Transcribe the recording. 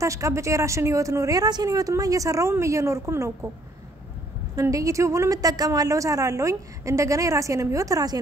አታሽቃብጭ፣ የራስሽን ህይወት ኑሪ። የራሴን ህይወትማ እየሰራውም እየኖርኩም ነው እኮ እንዴ። ዩቲዩቡንም እጠቀማለሁ፣ እሰራለሁኝ። እንደገና የራሴንም ህይወት ራሴ